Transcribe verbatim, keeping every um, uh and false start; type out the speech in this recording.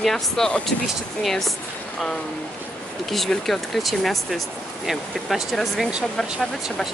Miasto oczywiście to nie jest um, jakieś wielkie odkrycie. Miasto jest, nie wiem, piętnaście razy większe od Warszawy. Trzeba się